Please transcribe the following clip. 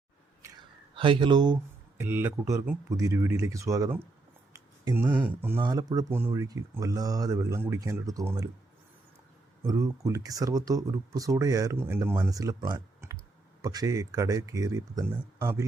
Hi hello, എല്ലാ കൂട്ടുകാർക്കും പുതിയൊരു വീഡിയോയിലേക്ക് സ്വാഗതം. ഇന്ന് ഒന്ന് ആലപ്പുഴ പോകുന്ന വഴിക്ക് വല്ലാതെ വെള്ളം കുടിക്കാനൊരു തോന്നൽ. ഒരു കുലുക്കി സർബത്തോ ഒരു ഉപ്പ് സോഡയായിരുന്നു എന്റെ മനസ്സിലെ പ്ലാൻ. പക്ഷേ കടയിൽ കയറിയപ്പോൾ തന്നെ അവിൽ.